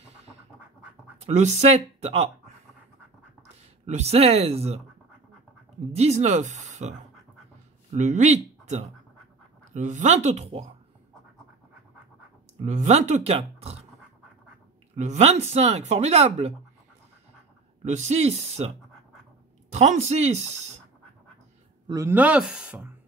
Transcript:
Le 7, ah, le 16, 19, le 8, le 23, le 24, le 25, formidable, le 6, 36, le 9,